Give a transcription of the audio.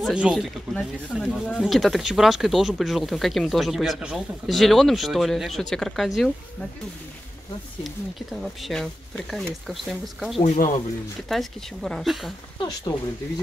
Желтый какой-то. Никита, так чебурашка и должен быть желтым. Каким должен быть? Ярко-желтым? Зеленым, что ли? Что тебе, крокодил? 27. Никита вообще приколист, как что-нибудь скажет. Ой, мама, блин. Китайский чебурашка. А что, блин, ты видел?